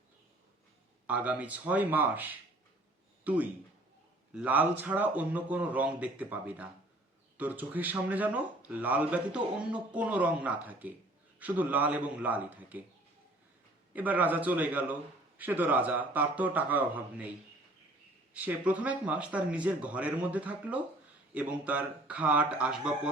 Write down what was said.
আগামী 6 মাস তুই লাল ছাড়া অন্য কোনো রং দেখতে পাবি না। তোর চোখের সামনে যেন লাল ব্যতীত অন্য কোনো রং না থাকে, শুধু লাল এবং লালই থাকে। এবার রাজা চলে গেল। সে তো রাজা, তার তো টাকার অভাব নেই। সে প্রথম এক মাস তার নিজের ঘরের মধ্যে থাকলো এবং তার খাট, আসবাবপত্র।